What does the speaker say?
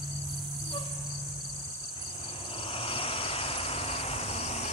(no speech)